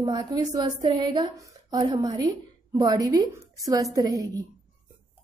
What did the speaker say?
दिमाग भी स्वस्थ रहेगा और हमारी बॉडी भी स्वस्थ रहेगी।